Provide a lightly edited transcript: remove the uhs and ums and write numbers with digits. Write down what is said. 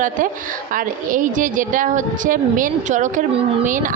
আর এই যে যেটা হচ্ছে মেন চড়কের মেন।